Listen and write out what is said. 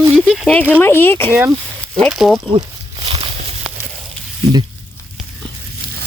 ใหญ่ขึ้นมาอีก เงี้ย ไอ้กบ ดิ